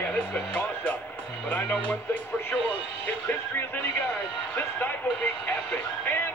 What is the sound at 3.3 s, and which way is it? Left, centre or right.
Music, left.